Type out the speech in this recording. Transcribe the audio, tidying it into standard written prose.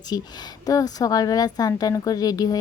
তো সকালবেলা স্নান টান করে রেডি হয়ে।